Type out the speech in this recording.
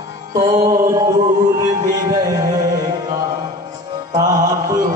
तो दूर विरह का ताप।